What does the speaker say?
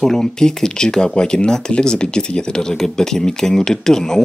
ኦሎምፒክ እጅግ አጓጊና ትልቅ ዝግጅት እየተደረገበት የሚገኝ ውድድር ነው።